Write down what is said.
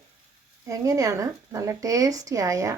എങ്ങനെയാണ് നല്ല ടേസ്റ്റിയായ